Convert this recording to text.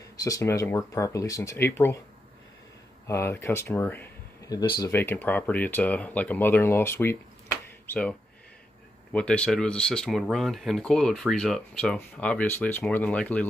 System hasn't worked properly since April. The customer, this is a vacant property. It's like a mother-in-law suite. So what they said was the system would run and the coil would freeze up. So obviously it's more than likely